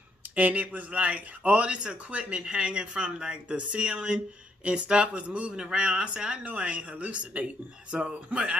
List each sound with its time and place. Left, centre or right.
0.4 s speech: right